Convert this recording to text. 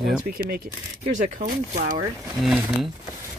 Once we can make it. Here's a cone flower. Mm-hmm.